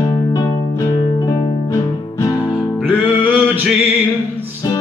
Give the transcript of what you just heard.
Blue jeans.